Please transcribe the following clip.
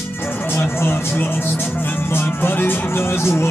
My heart's lost and my body dies away.